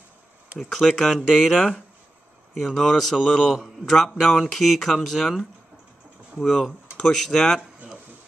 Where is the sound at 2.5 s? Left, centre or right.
Centre.